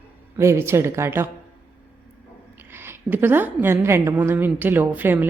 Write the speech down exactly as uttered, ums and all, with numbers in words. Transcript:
വേവിച്ചെടുക്കാം കേട്ടോ. ഇതിപ്പോൾ ഞാൻ രണ്ട് മൂന്ന് മിനിറ്റ് ലോ ഫ്ലെയിമിൽ.